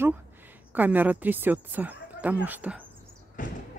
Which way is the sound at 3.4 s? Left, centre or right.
Left.